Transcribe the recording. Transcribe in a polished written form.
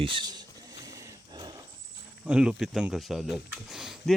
Ang lupit ng kalsada. Di.